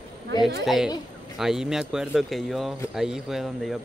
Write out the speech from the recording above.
Ahí me acuerdo que yo, ahí fue donde yo